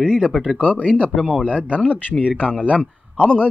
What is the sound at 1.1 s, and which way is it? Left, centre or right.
Speech, centre.